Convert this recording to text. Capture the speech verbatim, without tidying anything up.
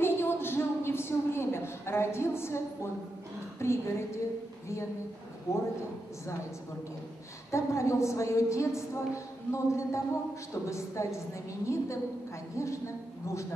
Вене он жил не все время. Родился он в пригороде Вены, в городе Зальцбурге. Там провел свое детство, но для того, чтобы стать знаменитым, конечно, нужно